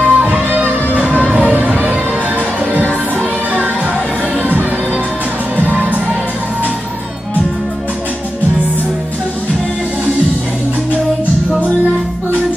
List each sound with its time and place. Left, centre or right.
0.0 s music: right
4.4 s music: right
5.7 s music: right